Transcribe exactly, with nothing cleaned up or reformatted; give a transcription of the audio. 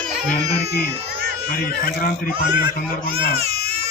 మీ అందరికీ మరి సంక్రాంతి పండుగ సందర్భంగా.